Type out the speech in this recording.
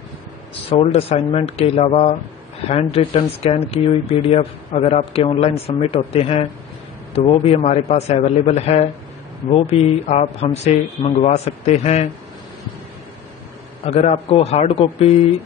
Solved assignment के अलावा hand written scan की हुई PDF अगर आपके ऑनलाइन सबमिट होते हैं तो वो भी हमारे पास अवेलेबल है, वो भी आप हमसे मंगवा सकते हैं। अगर आपको हार्ड कॉपी